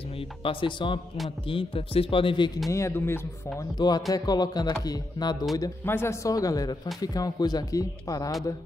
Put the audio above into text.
E passei só uma tinta. Vocês podem ver que nem é do mesmo fone. Tô até colocando aqui na doida. Mas é só, galera, pra ficar uma coisa aqui parada.